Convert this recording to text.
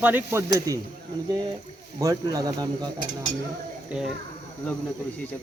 पारंपारीक पद्दतीन म्हणजे भट लागता आमकां, कारण आमी ते लग्न तुळशीचें.